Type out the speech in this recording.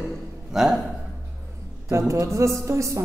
Né? Para todas as situações.